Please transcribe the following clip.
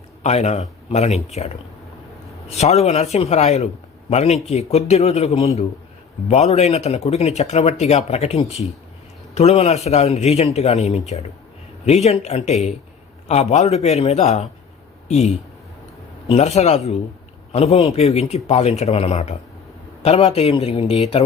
ఆయన మరణించాడు. సాళువ నరసింహరాయలు మరణించి కొద్ది రోజులకు ముందు బాలుడైన తన కొడుకుని చక్రవర్తిగా ప్రకటించి తుళువ నరసరాజుని రీజెంట్గా నియమించాడు. రీజెంట్ అంటే ఆ బాలుడి పేరు మీద ఈ నరసరాజు అనుభవం ఉపయోగించి పాలించడం అన్నమాట. తర్వాత ఏం జరిగింది?